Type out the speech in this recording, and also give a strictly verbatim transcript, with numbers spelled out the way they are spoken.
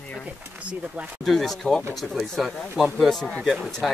Okay, you see the black. Do this cooperatively, so one person can get the tag.